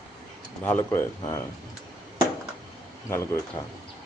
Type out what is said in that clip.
ভালো করে, হ্যাঁ, ভালো করে খা।